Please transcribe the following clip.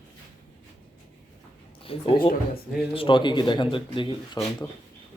স্টকে কি দেখেন তো একটু দেখি, সরান তো।